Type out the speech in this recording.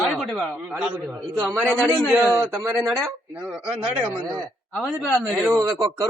કાળી કોટી વાળો. કાળી કોટી વાળો. ઈ તો અમારે નડી ગયો, તમારે નડ્યો? નડે અમને તો. અમને પેલા નડ્યો. એનું હવે કોક.